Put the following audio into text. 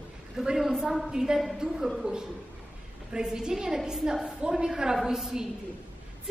Как говорил он сам, передать дух эпохи. Произведение написано в форме хоровой сюиты.